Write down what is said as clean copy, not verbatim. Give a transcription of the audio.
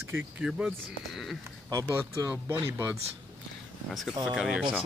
Cake earbuds? How about bunny buds? Let's get the fuck out of here.